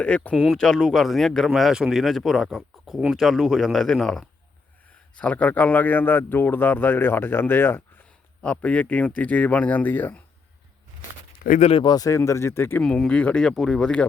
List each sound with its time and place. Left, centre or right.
0.0 s speech: left
0.3 s speech: centre
5.1 s speech: left
11.9 s speech: left
13.1 s speech: centre
13.5 s speech: centre